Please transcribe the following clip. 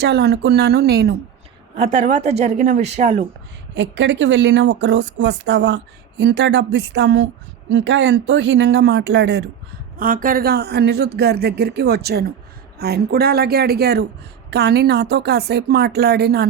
అనుకున్నాను నేను. ఆ తర్వాత జరిగిన విషయాలు, ఎక్కడికి వెళ్ళినా ఒకరోజుకు వస్తావా, ఇంత డబ్బు ఇస్తాము, ఇంకా ఎంతో హీనంగా మాట్లాడారు. ఆఖరుగా అనిరుద్ గారి దగ్గరికి వచ్చాను. ఆయన కూడా అలాగే అడిగారు. కానీ నాతో కాసేపు మాట్లాడి నా